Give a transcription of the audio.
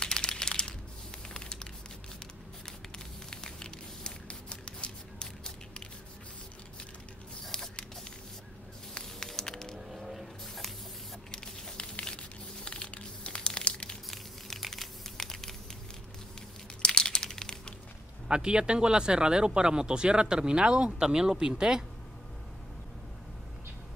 Aquí ya tengo el aserradero para motosierra terminado, también lo pinté.